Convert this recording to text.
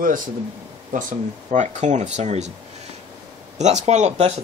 Worse at the bottom right corner for some reason. But that's quite a lot better.